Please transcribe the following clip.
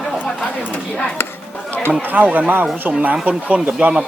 มันเข้ากันมากคุณผู้ชมน้ำข้นๆกับยอดมะ